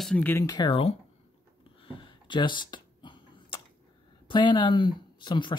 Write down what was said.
In getting Karroll, just plan on some